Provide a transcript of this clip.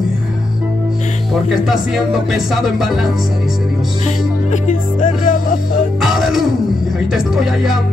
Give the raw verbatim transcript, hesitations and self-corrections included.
Porque está siendo pesado en balanza, dice Dios. Aleluya. Y te estoy hallando.